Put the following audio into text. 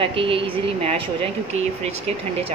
ताकि ये easily mash हो जाए, क्योंकि ये फ्रिज के ठंडे।